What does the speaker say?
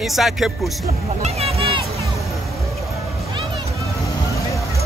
Inside Cape Coast.